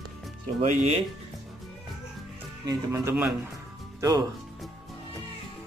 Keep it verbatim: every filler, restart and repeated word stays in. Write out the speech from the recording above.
Coba ye. Nih teman-teman. Tuh.